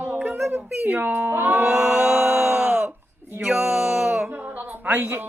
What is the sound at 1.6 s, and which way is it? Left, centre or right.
Music, right.